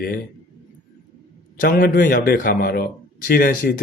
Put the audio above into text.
တယ်။ကျောင်းဝင်းတွင်းရောက်တဲ့အခါမှာတော့ခြေတံရှည်။